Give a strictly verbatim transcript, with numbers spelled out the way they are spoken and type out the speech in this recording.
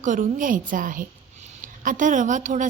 करून घ्यायचा आहे. आता रवा थोडा.